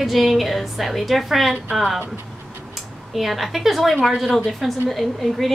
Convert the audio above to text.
Packaging is slightly different, and I think there's only marginal difference in the ingredients.